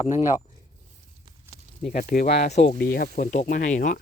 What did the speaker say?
บนึงแล้ว นี่ก็ถือว่าโชคดีครับฝนตกมาให้เนาะ